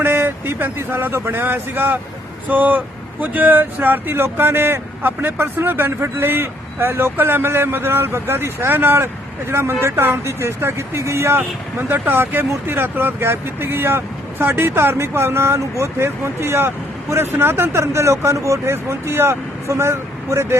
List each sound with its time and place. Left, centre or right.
0.0 s speech: right
11.8 s speech: right